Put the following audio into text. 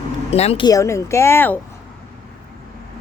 น้ำเขียวหนึ่งแก้ว